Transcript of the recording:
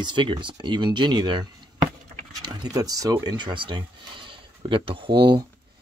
Figures, even Ginny there. I think that's so interesting. We got the whole